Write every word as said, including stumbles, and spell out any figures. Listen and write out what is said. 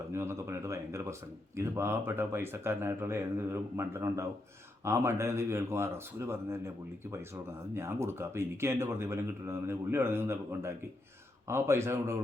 പറഞ്ഞു എന്നൊക്കെ പറഞ്ഞിട്ട് ഭയങ്കര പ്രസംഗം. ഇത് പാവപ്പെട്ട പൈസക്കാരനായിട്ടുള്ള ഏതെങ്കിലും ഒരു മണ്ടനുണ്ടാവും. ആ മണ്ടൻ ഇത് കേൾക്കും, ആ റസൂല് പറഞ്ഞതല്ലേ പുള്ളിക്ക് പൈസ കൊടുക്കണം, അത് ഞാൻ കൊടുക്കാം, അപ്പോൾ എനിക്ക് അതിന്റെ പ്രതിഫലം കിട്ടില്ല എന്ന് പറഞ്ഞ് പുള്ളി അവിടെ നിന്ന് ഉണ്ടാക്കി ആ പൈസ കൊണ്ട്.